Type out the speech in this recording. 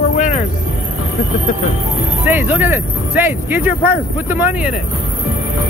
We're winners. Sage, look at this. Sage, get your purse. Put the money in it.